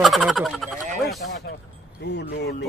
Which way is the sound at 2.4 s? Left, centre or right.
Left.